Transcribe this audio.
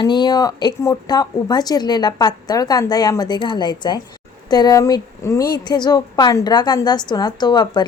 आणि एक मोठा उभा चिरलेला पातळ कांदा यामध्ये घालायचा आहे. तर मी इथे जो पांढरा कांदा असतो ना तो वापरला.